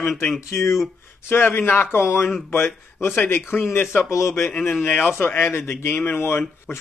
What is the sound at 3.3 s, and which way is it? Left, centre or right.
Speech, left.